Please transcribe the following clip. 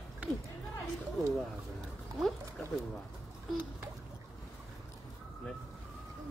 Se ka tlo baba. Se ka tlo baba. Ne?